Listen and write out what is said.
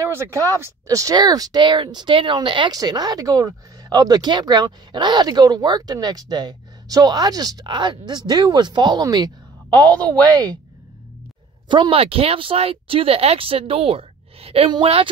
There was a cop, a sheriff standing on the exit, and I had to go of the campground, and I had to go to work the next day. So this dude was following me all the way from my campsite to the exit door. And when I